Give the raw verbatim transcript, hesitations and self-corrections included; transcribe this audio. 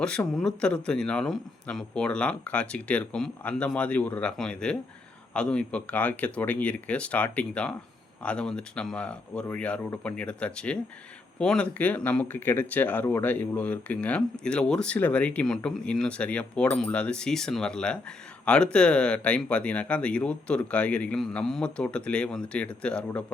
வருஷம் முந்நூற்றறுபத்தஞ்சு நாளும் நம்ம போடலாம், காய்ச்சிக்கிட்டே இருக்கும். அந்த மாதிரி ஒரு ரகம் இது. அதுவும் இப்போ காய்க்க தொடங்கியிருக்கு, ஸ்டார்டிங் தான். அதை வந்துட்டு நம்ம ஒரு வழி அறுவடை பண்ணி எடுத்தாச்சு. போனதுக்கு நமக்கு கிடைச்ச அறுவடை இவ்வளோ இருக்குங்க. இதில் ஒரு சில வெரைட்டி மட்டும் இன்னும் சரியாக போட முடியாது, சீசன் வரல. அடுத்த டைம் பார்த்தீங்கன்னாக்கா அந்த இருபத்தொரு காய்கறிகளும் நம்ம தோட்டத்திலே வந்துட்டு எடுத்து அறுவடை.